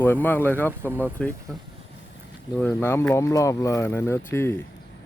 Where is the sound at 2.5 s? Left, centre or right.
Centre.